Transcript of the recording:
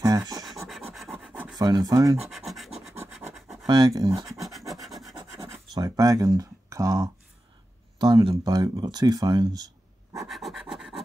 Cash, phone and phone, bag and car, diamond and boat. We've got two phones.